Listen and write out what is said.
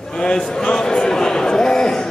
Yes.